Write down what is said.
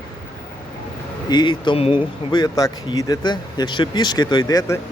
І тому ви так їдете. Якщо пішки, то йдете.